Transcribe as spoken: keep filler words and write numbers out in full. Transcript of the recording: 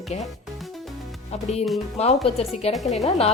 இருக்கேன். அப்படி மாவு பச்சரிசி கிடைக்கலைன்னா.